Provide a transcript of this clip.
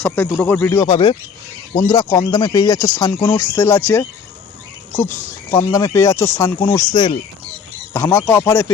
সপ্তাহে দুটো করে ভিডিও পাবে। বন্ধুরা, কম দামে পেয়ে যাচ্ছে সানকনুর সেল আছে, খুব কম দামে পেয়ে যাচ্ছ সানকনুর সেল, ধামাকা অফারে।